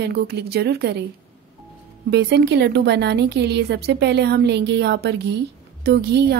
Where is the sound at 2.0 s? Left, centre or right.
Right.